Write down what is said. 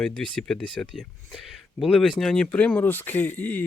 Навіть 250 є. Були весняні приморозки і.